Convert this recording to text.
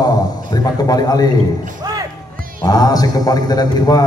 Terima kembali Ali. Masih kembali kita lihat Irwan.